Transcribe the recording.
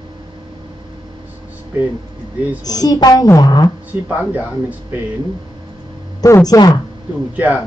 Spain is this one. 西班牙。西班牙 means Spain. 度假。度假。